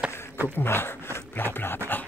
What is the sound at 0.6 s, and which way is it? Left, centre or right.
Speech, left.